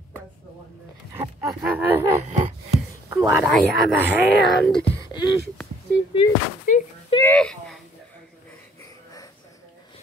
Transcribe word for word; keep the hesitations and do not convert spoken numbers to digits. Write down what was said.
That's the one that Glad I have a hand.